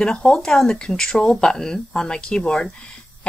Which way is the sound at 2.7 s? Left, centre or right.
Centre.